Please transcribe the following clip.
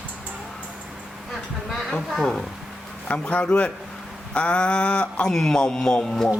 อ่ะหันมา โอ้โห อ้ำข้าวด้วย อ้ำมอมมอมมอม